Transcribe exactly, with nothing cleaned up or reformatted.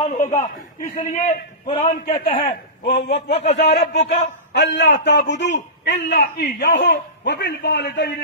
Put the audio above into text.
होगा। इसलिए कुरान कहता है वक़ज़ा रब्बुका अल्ला ताबुदू इल्ला इय्याहु व बिल वालिदैन।